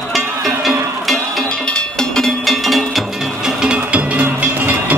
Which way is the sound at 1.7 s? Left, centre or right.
Centre.